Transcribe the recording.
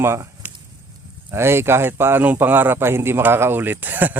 Ay kahit paanong pangarap ay hindi makakaulit.